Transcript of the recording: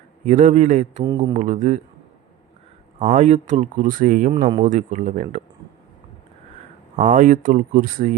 இரவிலே தூங்கும் பொழுது ஆயத்துல் குர்சியையும் நாம் ஓதிக்கொள்ள வேண்டும். ஆயத்துல் குர்சி.